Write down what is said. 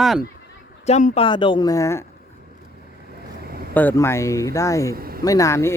าน จำปาดงนะฮะ เปิดใหม่ได้ไม่นานนี้